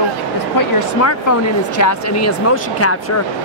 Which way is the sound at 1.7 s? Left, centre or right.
Left.